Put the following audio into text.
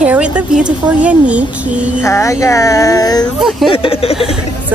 Here with the beautiful Yaniki. Hi guys.